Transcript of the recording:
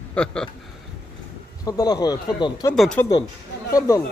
تفضل أخويا، تفضل تفضل تفضل تفضل.